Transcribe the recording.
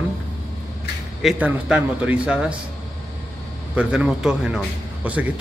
Estas no están motorizadas, pero tenemos todos en on. O sea que